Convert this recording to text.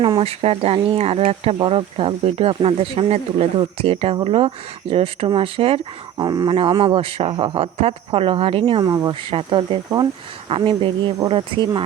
নমস্কার জানিয়ে আরও একটা বড় ভ্লগ ভিডিও আপনাদের সামনে তুলে ধরছি। এটা হলো জ্যৈষ্ঠ মাসের মানে অমাবস্যা, অর্থাৎ ফলহারিণী অমাবস্যা। তো দেখুন, আমি বেরিয়ে পড়েছি।